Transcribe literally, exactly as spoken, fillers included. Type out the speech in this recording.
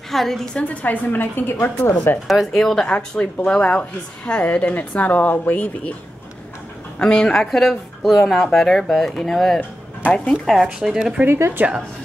How to desensitize him, and I think it worked a little bit. I was able to actually blow out his head and it's not all wavy. I mean, I could have blew him out better, but you know what? I think I actually did a pretty good job.